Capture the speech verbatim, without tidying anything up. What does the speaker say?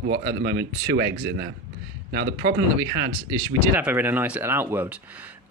What at the moment, two eggs in there. Now the problem that we had is we did have her in a nice little outworld.